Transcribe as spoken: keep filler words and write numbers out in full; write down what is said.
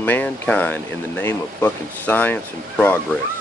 Mankind in the name of fucking science and progress.